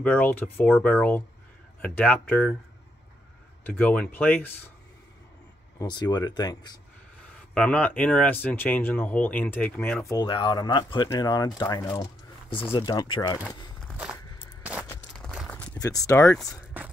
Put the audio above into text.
Barrel to 4-barrel adapter to go in place. We'll see what it thinks. But I'm not interested in changing the whole intake manifold out. I'm not putting it on a dyno. This is a dump truck. If it starts,